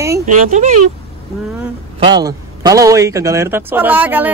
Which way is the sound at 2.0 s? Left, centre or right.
Centre.